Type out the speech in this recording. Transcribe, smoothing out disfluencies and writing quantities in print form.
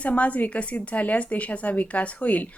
समाज विकसित झाल्यास देशाचा विकास होईल.